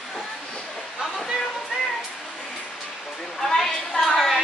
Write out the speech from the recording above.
Almost there, almost there. All right, Isabella.